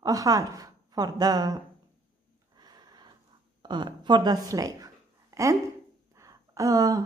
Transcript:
A half for the sleeve, and